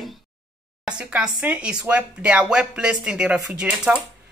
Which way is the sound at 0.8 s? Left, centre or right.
Centre.